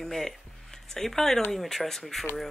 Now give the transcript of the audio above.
Met. So he probably don't even trust me for real.